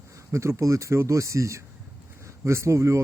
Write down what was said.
Митрополит Феодосій висловлював.